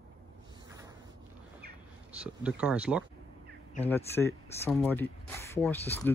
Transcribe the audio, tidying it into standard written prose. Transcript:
So the car is locked, and let's say somebody forces the